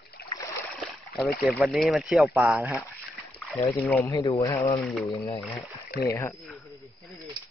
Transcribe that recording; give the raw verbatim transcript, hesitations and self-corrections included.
เอาไปเก็บวันนี้มาเที่ยวป่านะฮะ เดี๋ยวจะงมให้ดูนะฮะว่ามันอยู่ยังไงนะฮะนี่ฮะ